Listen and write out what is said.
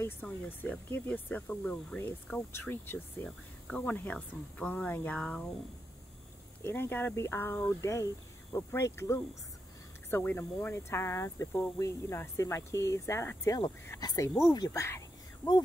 On yourself. Give yourself a little rest. Go treat yourself. Go and have some fun, y'all. It ain't got to be all day, but break loose. So in the morning times before we, you know, I send my kids out, I tell them, I say, move your body. Move.